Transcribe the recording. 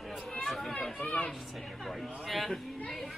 Yeah. Now I'm just taking a break. Yeah.